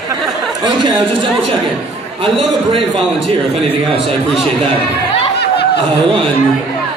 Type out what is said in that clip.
Okay, I was just double checking. I love a brave volunteer, if anything else, I appreciate that. One.